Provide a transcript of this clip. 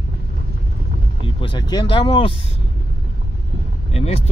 Y pues aquí andamos en esto.